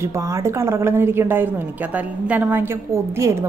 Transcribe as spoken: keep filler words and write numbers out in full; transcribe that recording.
ഒരുപാട് കളറുകൾ ഇങ്ങനെ ഇരിക്കുന്നുണ്ടായിരുന്നു. എനിക്കതെല്ലാം വാങ്ങിക്കാൻ കൊതിയായിരുന്നു.